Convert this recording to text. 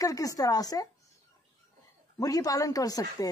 कर किस तरह से मुर्गी पालन कर सकते हैं।